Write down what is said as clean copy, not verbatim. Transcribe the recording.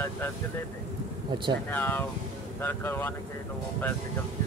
पैसे लेते। अच्छा। मैंने घर करवाने के लिए तो वो पैसे गलती।